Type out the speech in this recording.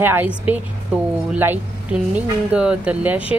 है आइज़ पे, तो lightening the lashes.